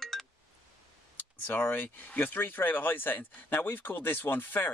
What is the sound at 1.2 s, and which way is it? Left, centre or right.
Speech, left.